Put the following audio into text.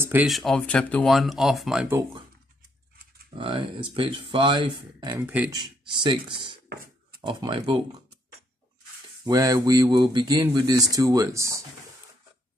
Page of chapter 1 of my book. Alright, it's page 5 and page 6 of my book, where we will begin with these two words.